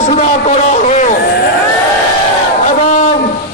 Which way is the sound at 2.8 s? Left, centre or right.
Left.